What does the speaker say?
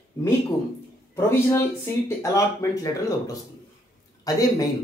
మీకు provisional seat allotment letter అనేది ఒకటి వస్తుంది. అదే మెయిన్.